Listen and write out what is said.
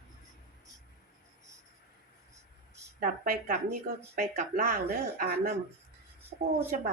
ดับไปกลับนี่ก็ไปกลับล่างเด้ออ่านนำ โอ้ฉบับ